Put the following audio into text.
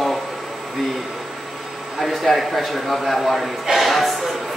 The hydrostatic pressure above that water needs to be less, so the